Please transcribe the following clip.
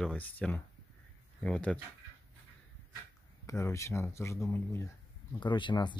Стену. И вот это. Короче, надо тоже думать будет. Ну, короче, надо.